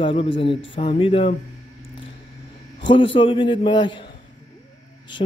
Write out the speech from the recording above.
ضربه بزنید. فهمیدم. خب دوستا، ببینید، من یک.